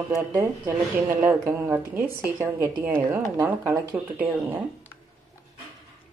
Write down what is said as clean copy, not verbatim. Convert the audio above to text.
Bread gelatin எல்லாம் இருக்கங்காட்டிங்க சீக்கிரம் கெட்டியாயிடும். அதனால் கலக்கி விட்டுட்டே இருங்க.